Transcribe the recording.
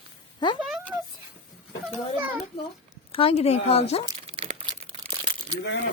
Ha? Hangi renk alacağım?